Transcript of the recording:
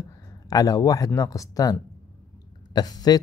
على 1 ناقص tan ال theta.